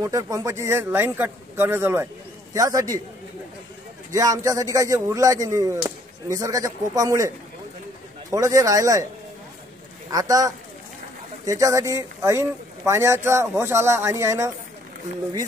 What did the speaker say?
Motor पंपाची हे line cut करणं चालू आहे. त्यासाठी जे आमच्यासाठी काही जे उरलं आहे ते निसर्गाच्या कोपामुळे थोडं जे राहिलं आहे, आता त्याच्यासाठी ऐन पाण्याचा होश आला आणि यानं वीज.